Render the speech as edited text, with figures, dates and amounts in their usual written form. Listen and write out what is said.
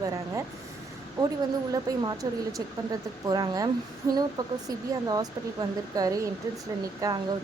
வராங்க. ஓடி வந்து உள்ளே போய் மார்ச்சரியில் செக் பண்ணுறதுக்கு போகிறாங்க. இன்னொரு பக்கம் சிபி அந்த ஹாஸ்பிட்டலுக்கு வந்திருக்காரு. என்ட்ரன்ஸில் நிற்க அங்கே.